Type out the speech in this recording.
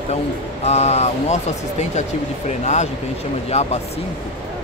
Então, o nosso assistente ativo de frenagem, que a gente chama de ABA 5,